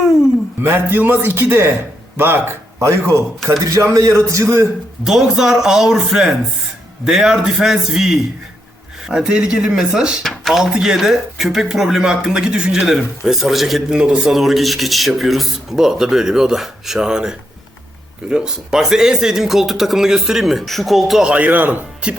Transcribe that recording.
Mert Yılmaz 2D. Bak. Ayık ol. Kadircan ve yaratıcılığı. Dogs are our friends. They are defense we. Hani tehlikeli bir mesaj. 6G'de köpek problemi hakkındaki düşüncelerim. Ve sarı ceketlinin odasına doğru geçiş yapıyoruz. Bu oda böyle bir oda. Şahane. Görüyor musun? Bak size en sevdiğim koltuk takımını göstereyim mi? Şu koltuğa hayranım. Tip.